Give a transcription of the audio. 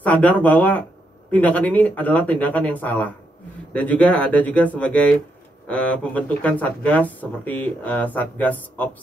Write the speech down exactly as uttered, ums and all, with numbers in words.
Sadar bahwa tindakan ini adalah tindakan yang salah. Dan juga ada juga sebagai uh, pembentukan Satgas seperti uh, Satgas Ops.